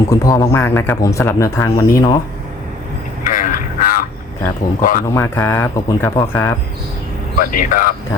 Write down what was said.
คุณพ่อมากๆนะครับผมสำหรับแนวทางวันนี้เนาะ เออเอา ครับผมขอบคุณมากๆครับขอบคุณครับพ่อครับ สวัสดีครับ